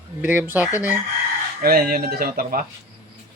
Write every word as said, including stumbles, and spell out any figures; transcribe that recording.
Binigay mo sa akin eh. Ayun, yun nandun sa motor ba?